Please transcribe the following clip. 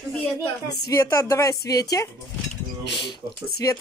Света. Света, отдавай Свете. Света.